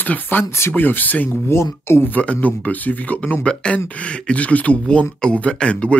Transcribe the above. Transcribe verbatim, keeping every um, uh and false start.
It's a fancy way of saying one over a number. So if you've got the number n, it just goes to one over n. The word